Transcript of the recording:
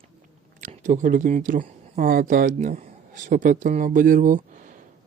તો ખેડૂત મિત્રો, આ હતા આજના સફેદ તલના બજાર ભાવ.